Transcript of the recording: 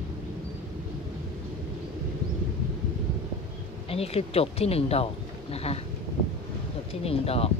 อันนี้คือจบที่1ดอกนะคะ จบที่1ดอก